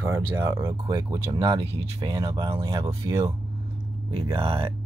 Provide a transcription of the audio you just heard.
Carbs out real quick, which I'm not a huge fan of. I only have a few. We got